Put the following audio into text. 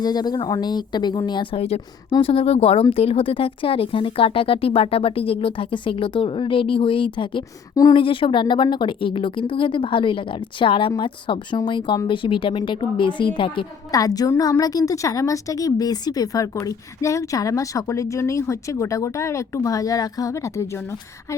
যাবে, কারণ অনেকটা বেগুন নিয়ে আসা হয়েছে। এবং সুন্দর করে গরম তেল হতে থাকছে। আর এখানে কাটাকাটি বাটাবাটি যেগুলো থাকে সেগুলো তো রেডি হয়েই থাকে। উনুনে যেসব রান্নাবান্না করে এগুলো কিন্তু খেতে ভালোই লাগে। আর চারা মাছ সবসময় কম বেশি ভিটামিনটা একটু বেশিই থাকে, তার জন্য আমরা কিন্তু চারা মাছটাকেই বেশি প্রেফার করি। যাই হোক, চারা মাছ সকলের জন্যই হচ্ছে গোটা গোটা, আর একটু ভাজা রাখা হবে রাতের জন্য। আর।